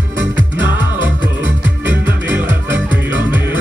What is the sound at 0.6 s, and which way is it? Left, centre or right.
Music, right.